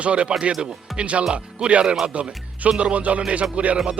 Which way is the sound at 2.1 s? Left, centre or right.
Right.